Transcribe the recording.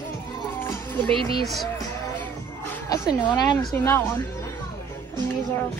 The babies. That's a new one. I haven't seen that one. And these are